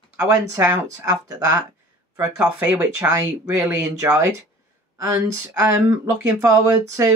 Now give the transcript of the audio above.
I went out after that for a coffee, which I really enjoyed, and I'm looking forward to